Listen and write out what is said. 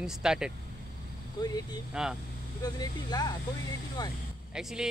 Started? COVID-18. Ah. 2018 lah. COVID-18 what? Actually.